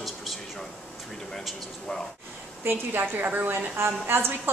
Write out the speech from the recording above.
This procedure on three dimensions as well. Thank you, Dr. Eberwein. As we close